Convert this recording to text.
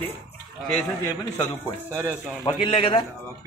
చేసిన చేయమని చదువుకోండి. సరే స్వామి. ఒక ఇల్లే కదా.